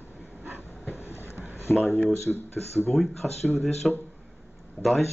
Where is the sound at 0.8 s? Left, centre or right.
Left.